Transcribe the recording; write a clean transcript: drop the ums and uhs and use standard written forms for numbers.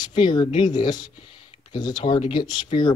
Sphere do this because it's hard to get sphere.